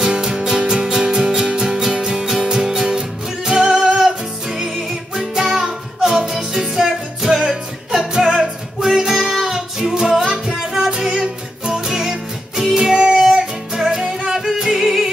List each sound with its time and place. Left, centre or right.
0.0 s music: right